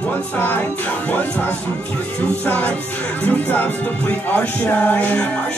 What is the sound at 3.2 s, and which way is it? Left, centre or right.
Speech, left.